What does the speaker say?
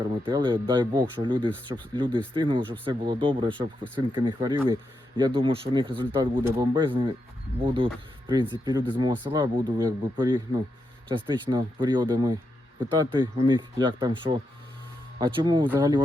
Кормити. Але дай Бог, щоб люди встигнули, щоб все було добре, щоб свинки не хворіли. Я думаю, що у них результат буде бомбезний. Буду, в принципі, люди з мого села, буду якби ну, частично періодами питати у них, як там що. А чому взагалі?